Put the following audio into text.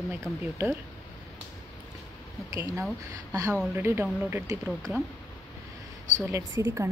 My computer. Okay, now I have already downloaded the program. So let's see the